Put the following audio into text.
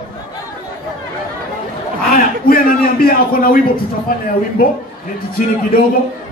Haya, huyu ananiambia ako na wimbo, tutafanya ya wimbo. Keti chini kidogo.